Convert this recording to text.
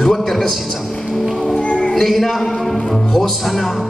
Luatter kan si cang. Nihin ah Hosanna.